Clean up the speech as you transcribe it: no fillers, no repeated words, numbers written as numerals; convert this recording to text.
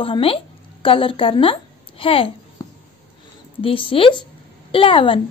हमें कलर करना है। This is 11.